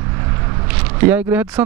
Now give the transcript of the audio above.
E a igreja de Santa